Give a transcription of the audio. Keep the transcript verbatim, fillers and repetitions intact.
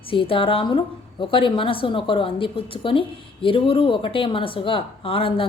సీతారాములు ఒకరి మనసు నొకరు అందిపుచ్చుకొని ఇరువురూ ఒకటే మనసుగా ఆనందంగా.